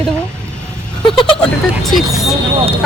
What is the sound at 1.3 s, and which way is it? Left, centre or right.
A woman's voice, centre.